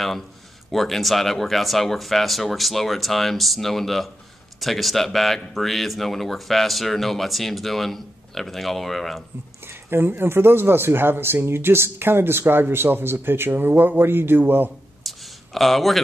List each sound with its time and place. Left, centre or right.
0.7 s speech: centre
9.7 s speech: right
15.0 s a sound: centre